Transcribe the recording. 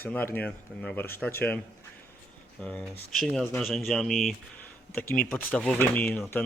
Stacjonarnie na warsztacie. Skrzynia z narzędziami takimi podstawowymi, no ten.